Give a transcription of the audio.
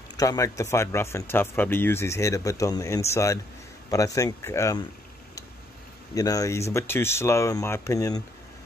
Try and make the fight rough and tough, probably use his head a bit on the inside. But I think, you know, he's a bit too slow in my opinion.